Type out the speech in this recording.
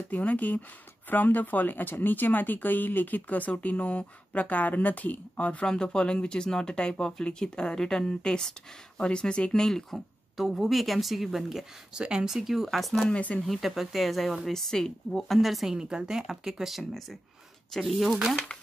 सकती हूँ ना कि from the following, अच्छा, નીચેમાંથી કઈ લેખિત કસોટીનો પ્રકાર નથી, और from the following which is not a type of लिखित रिटन टेस्ट, और इसमें से एक नहीं लिखूं तो वो भी एक एमसीक्यू बन गया। सो एमसीक्यू आसमान में से नहीं टपकते, as I always said, वो अंदर से ही निकलते हैं आपके क्वेश्चन में से। चलिए, ये हो गया।